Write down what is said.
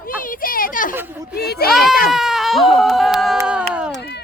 이재동, 이재동.